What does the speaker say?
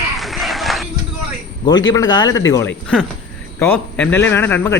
Goal കീപ്പറിന്റെ കാലെ തട്ടി ഗോളായി. Top MLA വേണം രൺമ.